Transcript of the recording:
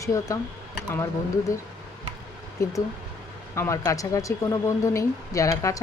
হতাম আমার বন্ধুদের, কিন্তু আমার কাছাকাছি কোনো বন্ধু নেই। যারা কাছা।